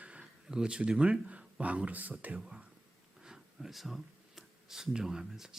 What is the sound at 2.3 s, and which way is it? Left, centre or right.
Speech, centre.